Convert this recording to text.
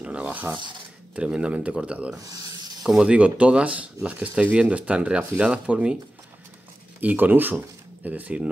Una navaja tremendamente cortadora. Como os digo, todas las que estáis viendo están reafiladas por mí y con uso. Es decir,